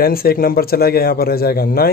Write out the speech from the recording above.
10 से एक नंबर चला गया, यहाँ पर रह जाएगा 9।